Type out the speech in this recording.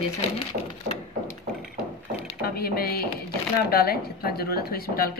बेसन है। अब ये मैं जितना आप डालें, जितना ज़रूरत हो इसमें डाल के।